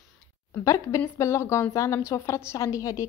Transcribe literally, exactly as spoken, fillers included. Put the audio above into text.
برك. بالنسبة ل l'organza أنا متوفرتش عندي هذيك.